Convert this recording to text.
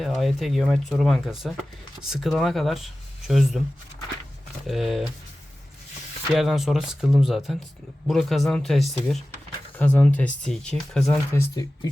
AYT Geometri Soru Bankası. Sıkılana kadar çözdüm. Bir yerden sonra sıkıldım zaten. Burada kazanım testi 1, kazanım testi 2, kazanım testi 3.